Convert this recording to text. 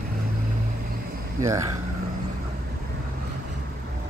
Yeah.